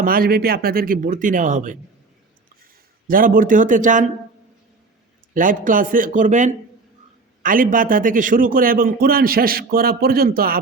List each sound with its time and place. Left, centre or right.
0.0 s a man's voice: right
3.1 s a man's voice: right
5.3 s a man's voice: right